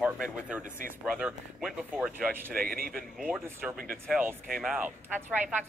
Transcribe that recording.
Apartment with their deceased brother went before a judge today, and even more disturbing details came out. That's right. Fox.